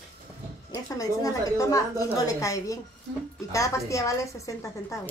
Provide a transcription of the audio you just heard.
Esa medicina es la que toma y no le cae bien. Y cada pastilla vale 60 centavos.